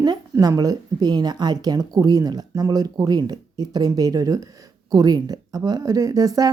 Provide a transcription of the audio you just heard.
പിന്നെ നമ്മൾ പിന്നെ ആർക്കാണ് കുറി എന്നുള്ളത്, നമ്മളൊരു കുറിയുണ്ട്, ഇത്രയും പേരൊരു കുറിയുണ്ട്. അപ്പോൾ ഒരു രസമാണ്.